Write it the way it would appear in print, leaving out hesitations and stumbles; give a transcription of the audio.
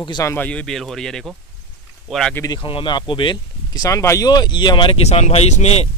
किसान भाइयों ये बेल हो रही है देखो, और आगे भी दिखाऊंगा मैं आपको बेल। किसान भाइयों ये हमारे किसान भाई इसमें।